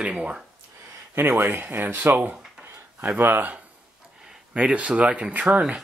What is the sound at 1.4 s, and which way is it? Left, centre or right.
Speech, right.